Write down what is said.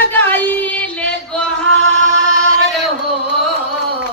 लगाई ले गोहार हो।